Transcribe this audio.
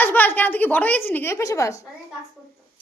বস বস, কেন তুই কি বড় হয়ে গেছিস নাকি? ওই পাশে বস। মানে কাজ করতো।